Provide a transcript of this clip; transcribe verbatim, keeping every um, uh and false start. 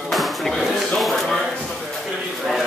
Pretty cool.